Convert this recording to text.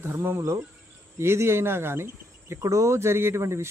ధర్మంలో ఏది అయినా కానీ ఎక్కడో జరిగేటువంటి.